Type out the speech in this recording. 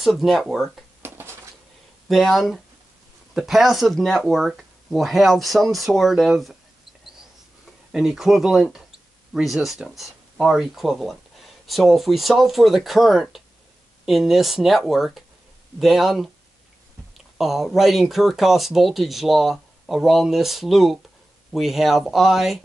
Network, then the passive network will have some sort of an equivalent resistance, R equivalent. So if we solve for the current in this network, then writing Kirchhoff's voltage law around this loop, we have I.